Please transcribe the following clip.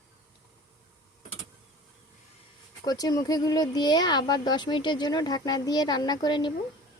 কচুরমুখিগুলো দিয়ে আবার 10 মিনিটের জন্য ঢাকনা দিয়ে রান্না করে নেব।